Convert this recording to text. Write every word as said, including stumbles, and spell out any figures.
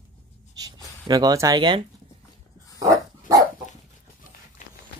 You wanna go outside again?